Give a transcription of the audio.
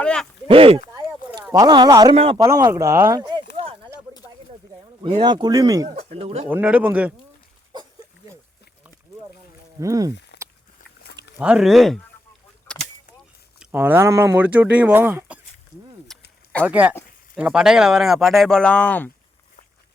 ஏய், பழம் நல்லா அருமையான பழமா இருக்குடா. நீ தான் குளிமி. ஒன்று எடு பங்கு. பாரு, அவ்வளோதான், நம்மளை முடிச்சு விட்டீங்க போங்க. ஓகே, எங்கள் பட்டைகளை வரங்க. பட்டை பழம்.